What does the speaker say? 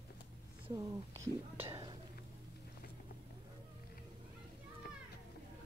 So cute.